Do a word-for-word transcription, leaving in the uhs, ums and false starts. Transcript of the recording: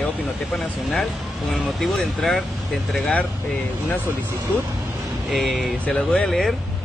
Pinotepa Nacional, con el motivo de entrar, de entregar eh, una solicitud. Eh, se las voy a leer.